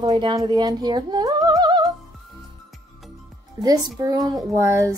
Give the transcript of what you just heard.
The way down to the end here. This broom was